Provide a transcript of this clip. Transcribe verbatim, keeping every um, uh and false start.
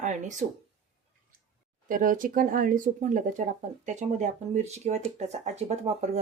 आळणी soup. तर chicken आळणी soup म्हटलं त्याच्यावर आपण त्याच्यामध्ये आपण मिरची किंवा तिखटाचा अजिबात वापर.